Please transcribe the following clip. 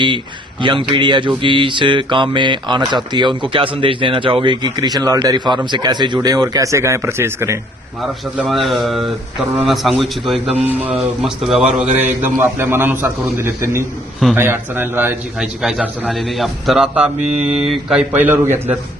Young पीढ़ी है जो कि इस काम में आना चाहती है, उनको क्या संदेश देना चाहोगे कि कृष्ण लाल डेयरी फार्म से कैसे जुड़ें और कैसे गायें परचेज करें? महाराष्ट्रातल्या तरुणांना सांगू इच्छितो, एकदम मस्त व्यवहार वगैरे एकदम आपल्या मनानुसार करून दिले त्यांनी. काही अडचण आली, राहायची खायची काहीच अडचण आली नाही. तर आता आम्ही काही पहिलारू घेतल्यात.